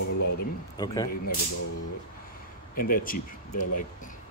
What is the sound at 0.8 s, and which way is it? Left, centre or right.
Speech, centre.